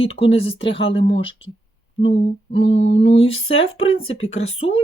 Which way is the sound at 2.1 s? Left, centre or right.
Left.